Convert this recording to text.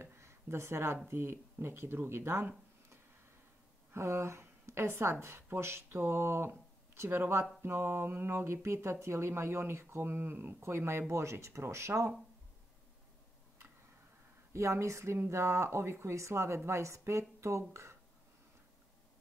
Da se radi neki drugi dan. E sad, pošto će verovatno mnogi pitati jel ima i onih kojima je Božić prošao, ja mislim da ovi koji slave 25.